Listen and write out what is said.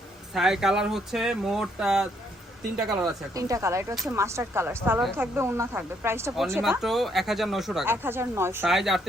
সাই colour হচ্ছে মোট তিনটা কালার আছে এখন। তিনটা কালার। এটা হচ্ছে মাস্টার্ড কালার, সালোয়ার থাকবে, ওড়না থাকবে। প্রাইসটা অনলি পড়ছে মাত্র 1900 টাকা। 1900। সাইজ 38।